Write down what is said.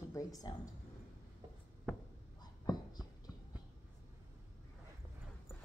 Brake sound. What are you doing?